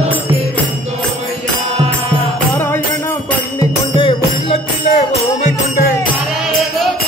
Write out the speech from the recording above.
பாராயணம் பண்ணி கொண்டே உள்ளத்திலே ஓமை கொண்டே.